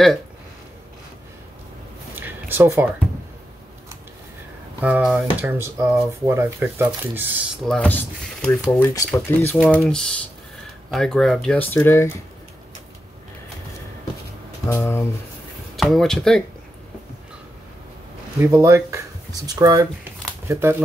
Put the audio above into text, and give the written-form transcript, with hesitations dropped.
It so far in terms of what I've picked up these last 3-4 weeks, but these ones I grabbed yesterday. Tell me what you think. Leave a like, subscribe, hit that